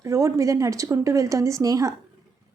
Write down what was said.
Road మీద నడుచుకుంటూ వెళ్తోంది స్నేహ.